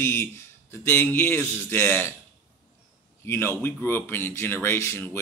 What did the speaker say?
The thing is that, you know, we grew up in a generation